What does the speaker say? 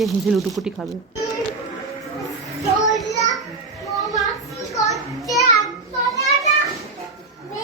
হেসে লুটুপুটি খাবে।